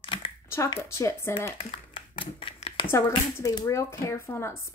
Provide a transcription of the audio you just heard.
chocolate chips in it. So we're going to have to be real careful not to